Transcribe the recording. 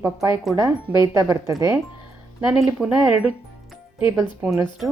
ಪಪ್ಪಾಯಿ ಕೂಡ ಬೇಯ್ತಾ ಬರ್ತದೆ. ನಾನಿಲ್ಲಿ ಪುನಃ 2 ಟೇಬಲ್ ಸ್ಪೂನಷ್ಟು.